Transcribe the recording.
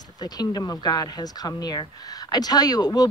that the kingdom of God has come near. I tell you, it will